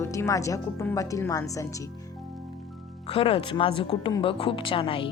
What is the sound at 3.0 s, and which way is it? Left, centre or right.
Speech, left.